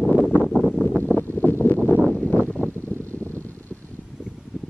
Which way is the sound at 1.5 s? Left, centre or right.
Left.